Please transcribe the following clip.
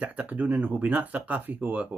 تعتقدون أنه بناء ثقافي هو.